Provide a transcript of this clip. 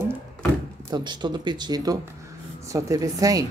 Então, de todo pedido, só teve esse aí.